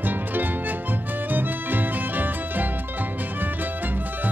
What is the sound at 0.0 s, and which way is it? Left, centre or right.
Music, right.